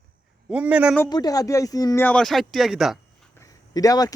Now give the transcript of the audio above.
উম্মে না 90 টাকা দিয়ে আইছি, ইম্মে আবার 60 টাকা কিতা? এটা আবার।